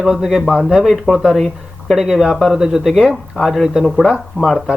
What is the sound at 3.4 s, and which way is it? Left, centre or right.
Speech, centre.